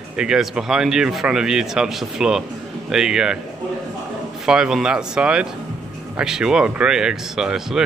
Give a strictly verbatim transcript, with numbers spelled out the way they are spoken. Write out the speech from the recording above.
It goes behind you, in front of you, touch the floor. There you go. Five on that side. Actually, what a great exercise. Look.